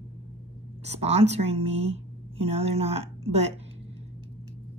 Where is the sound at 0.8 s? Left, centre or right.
Centre.